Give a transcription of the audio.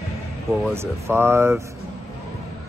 What was it, 5?